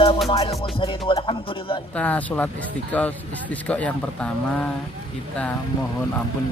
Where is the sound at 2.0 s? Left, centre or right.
Centre.